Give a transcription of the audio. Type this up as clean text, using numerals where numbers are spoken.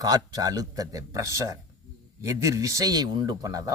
காற்று அழுத்தத்தை, ப்ரெஷர், எதிர் விசையை உண்டு பண்ணதான்.